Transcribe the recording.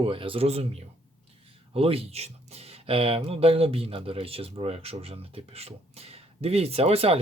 Зрозумів. Логічно. Ну, дальнобійна, до речі, зброя, якщо вже на те пішло. Дивіться, ось.